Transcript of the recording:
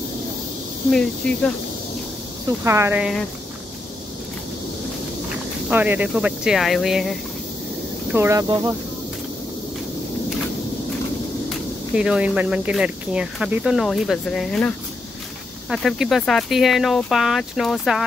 मिर्ची का सुखा रहे हैं। और ये देखो बच्चे आए हुए हैं, थोड़ा बहुत हीरोइन बन बन के लड़कियां। अभी तो 9 ही बज रहे हैं ना, अथव की बस आती है 9:05 9:07।